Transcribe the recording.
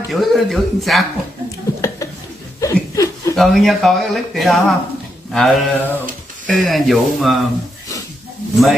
Chửi sao? Còn nhớ coi cái clip thì đâu không? Cái vụ mà mê.